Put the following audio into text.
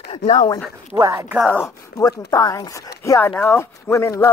Knowing where I go with them things. Yeah, I know. Women love.